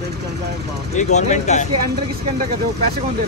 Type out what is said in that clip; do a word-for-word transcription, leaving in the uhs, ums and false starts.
चल रहा है वहाँ पे। ये गवर्नमेंट का है। किसके अंडर किसके अंडर कर रहे हो? पैसे कौन दे?